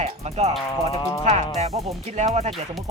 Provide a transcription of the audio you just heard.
อะมันก็พอจะคุ้มค่า แต่พอผมคิดแล้วว่าถ้าเกิดสมมติ